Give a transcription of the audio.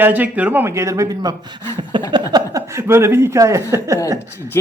Gelecek diyorum ama gelir mi bilmem. Böyle bir hikaye. Evet.